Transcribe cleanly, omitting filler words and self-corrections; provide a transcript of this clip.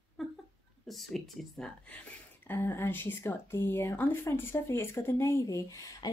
How sweet is that? And she's got the, on the front, it's lovely, it's got the navy. And